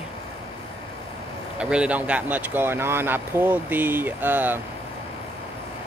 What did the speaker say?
I really don't got much going on. I pulled the